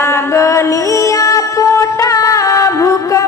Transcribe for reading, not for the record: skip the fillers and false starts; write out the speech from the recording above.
लागली या पोटा भूक.